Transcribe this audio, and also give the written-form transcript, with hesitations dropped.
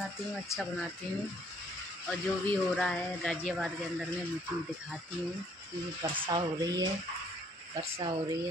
बनाती हूँ, अच्छा बनाती हूँ। और जो भी हो रहा है गाज़ियाबाद के अंदर में मैं दिखाती हूँ कि वर्षा हो रही है, वर्षा हो रही है।